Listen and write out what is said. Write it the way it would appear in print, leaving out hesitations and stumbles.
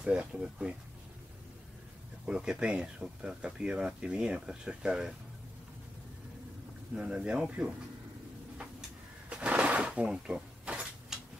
Aperto, per cui è quello che penso, per capire un attimino, per cercare. Non ne abbiamo più. A questo punto.